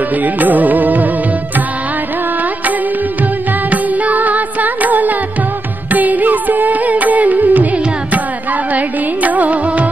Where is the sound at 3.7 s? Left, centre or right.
Right.